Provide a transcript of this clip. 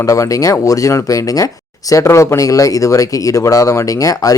கொண்ட வண்டிங்க. ஒரிஜினல் பெயிண்ட்டுங்க. சேற்றளவு பணிகளில் இதுவரைக்கும் ஈடுபடாத வண்டிங்க.